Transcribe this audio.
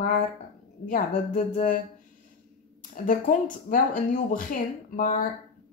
Maar ja, er komt wel een nieuw begin, maar.